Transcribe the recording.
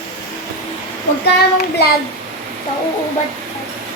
Huwag ka namang vlog. Sa uubad ka.